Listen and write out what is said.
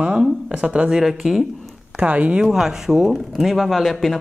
Mano, essa traseira aqui caiu, rachou, nem vai valer a pena.